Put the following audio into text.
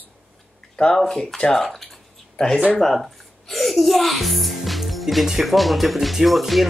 Tá ok, tchau. Tá reservado. Yes! Identificou algum tipo de til aqui?